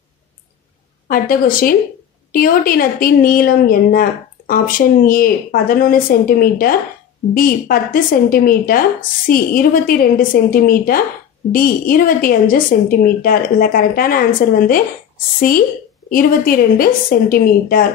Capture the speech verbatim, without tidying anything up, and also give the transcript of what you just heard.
அடுத்த கொஸ்டின், டியோடினத்தின் நீளம் என்ன? ஆப்ஷன் ஏ பதினொன்று சென்டிமீட்டர், பி பத்து சென்டிமீட்டர், சி இருபத்தி ரெண்டு சென்டிமீட்டர், டி இருபத்தி அஞ்சு சென்டிமீட்டர். இதில் கரெக்டான ஆன்சர் வந்து சி இருபத்தி ரெண்டு சென்டிமீட்டர்.